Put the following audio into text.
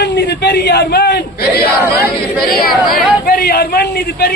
இது பெரியார் மண், பெரியார் மண், இது பெரியார் மண், பெரியார் மண் இது.